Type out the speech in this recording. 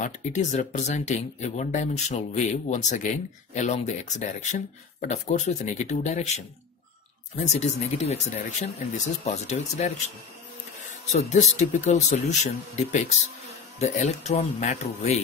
It is representing a one-dimensional wave once again along the x direction, but of course with negative direction. Means it is negative x direction and this is positive x direction. So this typical solution depicts the electron matter wave.